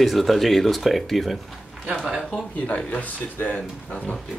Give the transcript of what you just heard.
He's lethargic, he looks quite active, man. Yeah, but at home he like just sits there and does nothing.